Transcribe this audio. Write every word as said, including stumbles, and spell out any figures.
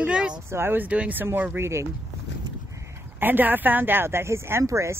So I was doing some more reading, and I found out that his empress